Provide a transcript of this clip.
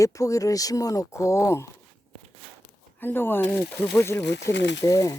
내포기를 심어놓고 한동안 돌보질 못했는데.